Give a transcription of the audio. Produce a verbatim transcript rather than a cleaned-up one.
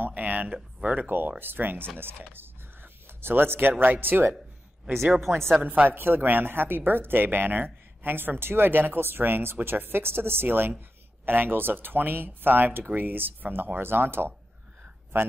And vertical, or strings in this case. So let's get right to it. A zero point seven five kilogram happy birthday banner hangs from two identical strings which are fixed to the ceiling at angles of twenty-five degrees from the horizontal. Find